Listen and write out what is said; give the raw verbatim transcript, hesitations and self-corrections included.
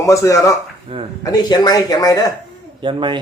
ผมบ่เสือเนาะ เออ อันนี้เขียนไหมเขียนไหมเด้อ เขียนไหม